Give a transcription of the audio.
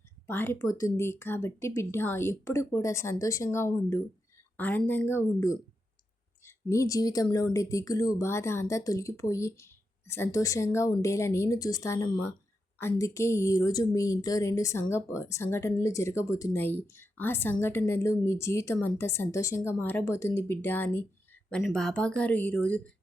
పారిపోతుంది. కాబట్టి బిడ్డ, ఎప్పుడు కూడా సంతోషంగా ఉండు, ఆనందంగా ఉండు. నీ జీవితంలో ఉండే దిగులు, బాధ అంతా తొలగిపోయి సంతోషంగా ఉండేలా నేను చూస్తానమ్మా. అందుకే ఈరోజు మీ ఇంట్లో రెండు సంఘటనలు జరగబోతున్నాయి. ఆ సంఘటనలు మీ జీవితం అంతా సంతోషంగా మారబోతుంది బిడ్డ అని మన బాబాగారు ఈరోజు.